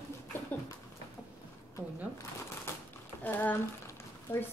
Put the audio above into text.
Uno. We're